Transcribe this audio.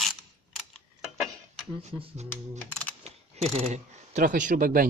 Trochę śrubek będzie.